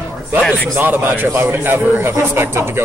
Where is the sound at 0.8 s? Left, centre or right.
Right.